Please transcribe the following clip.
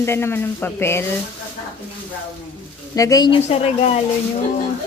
Ganda naman ng papel. Lagay nyo sa regalo nyo.